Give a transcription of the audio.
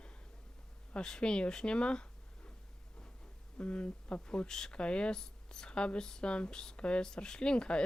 A świni już nie ma. Papuczka jest, schaby są, wszystko jest, roślinka.